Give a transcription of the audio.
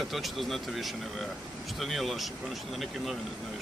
Očito znate više nego ja, što nije loše, konačno da neki novinar zna više.